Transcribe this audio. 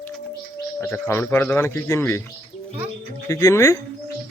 আচ্ছা, খামড়িপাড়ার দোকানে কি কিনবি? কি কিনবি?